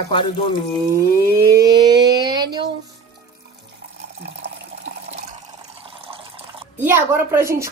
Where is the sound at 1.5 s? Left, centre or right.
Centre.